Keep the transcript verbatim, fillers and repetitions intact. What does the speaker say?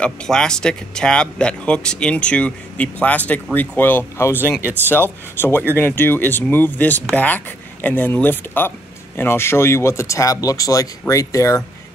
A plastic tab that hooks into the plastic recoil housing itself. So what you're gonna do is move this back and then lift up, and I'll show you what the tab looks like right there.